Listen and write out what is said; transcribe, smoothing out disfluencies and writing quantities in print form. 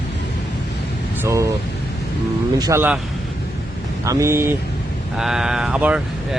So ইনশাল্লাহ আমি আবার।